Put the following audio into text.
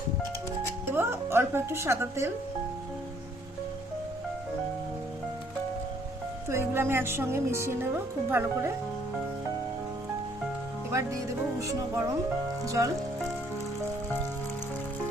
দেবো অল্প একটু সাদা তেল। তো এগুলো আমি একসঙ্গে মিশিয়ে নেব খুব ভালো করে। এবার দিয়ে দেবো উষ্ণ গরম জল।